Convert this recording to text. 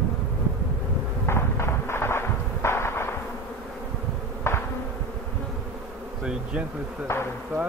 So you gently set that inside.